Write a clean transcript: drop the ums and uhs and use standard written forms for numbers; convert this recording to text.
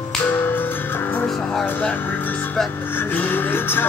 Marcia Harlett, we respect, appreciate.